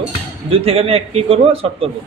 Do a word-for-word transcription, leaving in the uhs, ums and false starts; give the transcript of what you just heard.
দুই থেকে আমি এক কী করবো? শর্ট করবো।